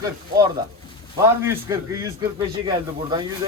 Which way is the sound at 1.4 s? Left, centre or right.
Centre.